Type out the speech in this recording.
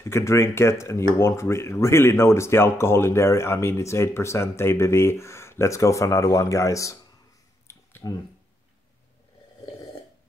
You can drink it and you won't really notice the alcohol in there. I mean, it's 8% ABV. Let's go for another one, guys.